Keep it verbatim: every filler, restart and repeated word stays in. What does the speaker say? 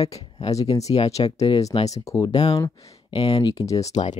As you can see, I checked it, it's nice and cooled down, and you can just light it.